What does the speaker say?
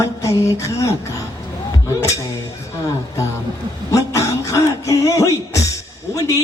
มันเตะข้ากา มันแต่ฆ่ากาม มันตามฆ่าแก เฮ้ยโหมันดี